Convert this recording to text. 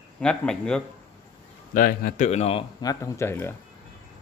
Ngắt mạch nước. Đây là tự nó ngắt, không chảy nữa.